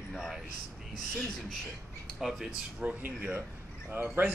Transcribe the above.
Recognize the citizenship of its Rohingya residents.